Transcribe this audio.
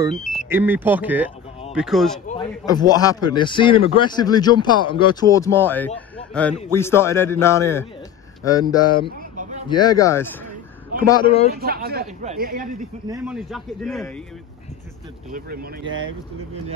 In my pocket because of what happened. I seen him aggressively jump out and go towards Marty, and we started heading down here. And yeah, guys, come out the road. He had a different name on his jacket, didn't he? Yeah, he was just delivering money. Yeah, he was delivering.